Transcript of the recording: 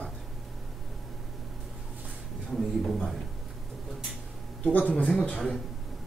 성우 이게 뭔 말이야? 똑같은 거 생각 잘해.